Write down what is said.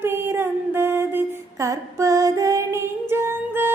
பிறந்தது கற்பக நெஞ்சங்க.